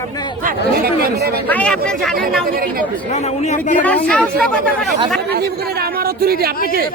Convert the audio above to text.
ভাই, আপনি জানেন না উনি কি বলছেন? না না, উনি আপনার সাহসটা কত বড়? আমার অথরিটি, আপনি কে?